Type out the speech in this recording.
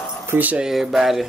Appreciate everybody.